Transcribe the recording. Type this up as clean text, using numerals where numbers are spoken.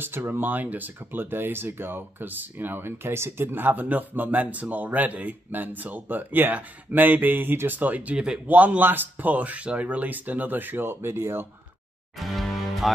Just to remind us a couple of days ago, because, you know, in case it didn't have enough momentum already, mental, but yeah, maybe he just thought he'd give it one last push, so he released another short video.